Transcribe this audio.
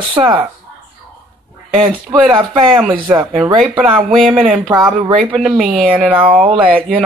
Us up and split our families up and raping our women and probably raping the men and all that.